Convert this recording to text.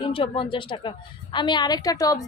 350 টাকা। আমি আরেকটা টপস।